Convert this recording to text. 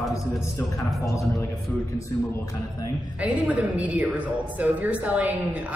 Obviously that still kind of falls under like a food consumable kind of thing. Anything with immediate results. So if you're selling